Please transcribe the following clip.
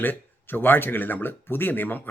ചൊവ്വാഴ്ചകളിൽ നമ്മൾ പുതിയ നിയമം.